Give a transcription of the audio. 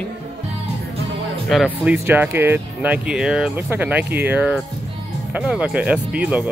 Got a fleece jacket, Nike Air. Looks like a Nike Air, kind of like a SB logo.